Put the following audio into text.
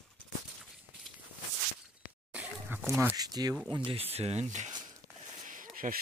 Acum știu unde sunt și